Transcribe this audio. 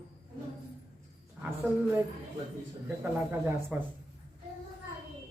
असेल 1 लाखाच्या आसपास.